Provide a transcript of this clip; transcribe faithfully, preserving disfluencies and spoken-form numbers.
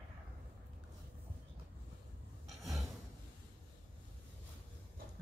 (no speech)